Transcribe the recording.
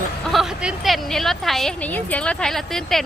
อ๋อตื่นเต้นเห็นรถไถได้ยินเสียงรถไถแล้วตื่นเต้น